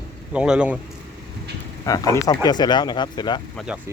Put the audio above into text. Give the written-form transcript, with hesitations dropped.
ลงเลยลงเลย คันนี้ซ่อมเกียร์เสร็จแล้วนะครับ เสร็จแล้วมาจากสี